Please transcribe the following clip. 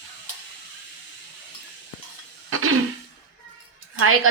हा एक.